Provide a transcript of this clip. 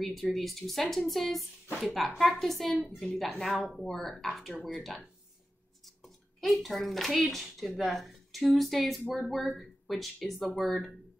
Read through these two sentences, get that practice in. You can do that now or after we're done. Okay, turning the page to the Tuesday's Wordwork, which is the word